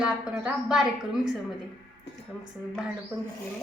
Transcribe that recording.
आपण आता बारीक करू मिक्सरमध्ये. मिक्सर भांडं पण घेतले मी.